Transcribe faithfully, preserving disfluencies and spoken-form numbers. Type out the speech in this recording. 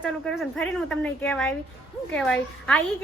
ચાલુ કર્યો છે ને ફરીને હું તમને કહેવા આવી. શું કહેવા આવી? હા, ઈ.